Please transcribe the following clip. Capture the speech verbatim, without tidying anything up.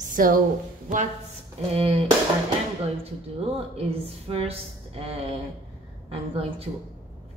So what uh, I am going to do is first uh, I'm going to